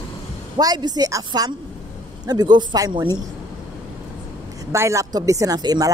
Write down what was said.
Why be say Afam no be go find money, buy laptop, dey send am for Emala?